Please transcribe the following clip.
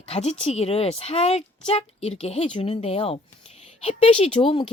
가지치기를 살짝 이렇게 해주는데요. 햇볕이 좋으면